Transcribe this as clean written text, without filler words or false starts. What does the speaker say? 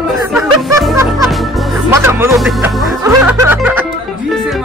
また戻ってきた。人生。